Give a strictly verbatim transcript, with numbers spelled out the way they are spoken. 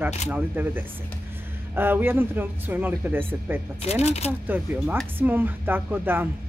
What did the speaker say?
Računali devedeset. U jednom trenutku smo imali pedeset pet pacijenata, to je bio maksimum, tako da